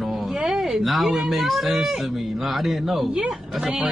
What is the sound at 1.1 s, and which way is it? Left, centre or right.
Speech, centre.